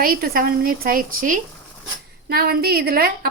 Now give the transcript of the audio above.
5 to 7 minutes ஆயிடுச்சு. நான் வந்து இதில்